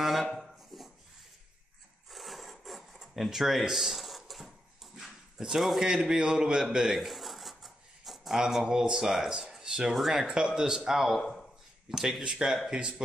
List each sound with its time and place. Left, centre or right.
0.0 s a sound: centre
2.0 s filing: centre
3.3 s a man's voice: centre
6.8 s a sound: centre
8.4 s speech: centre
8.6 s speech: right
8.9 s speech: centre
12.4 s speech: right